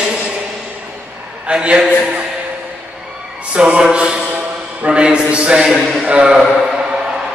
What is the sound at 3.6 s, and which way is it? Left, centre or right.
A man's voice, centre.